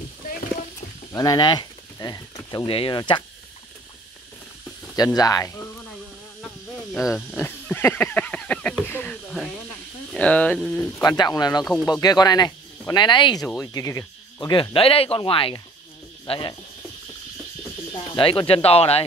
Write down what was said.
Con này này. Đây, trông thế nó chắc. Chân dài. Con này nặng thế nhỉ? Ừ. Quan trọng là nó không bao kia con này này. Con này này rồi kia kia kia. Con kia, đấy đấy con ngoài kìa. Đấy đấy. Đấy con chân to đấy.